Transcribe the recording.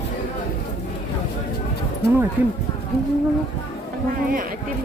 น้องไอติม อะไรอ่ะไอติม